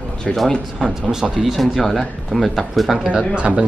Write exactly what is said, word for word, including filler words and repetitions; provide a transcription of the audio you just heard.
除咗可能就咁索住支槍之外咧，咁咪搭配翻其他產品。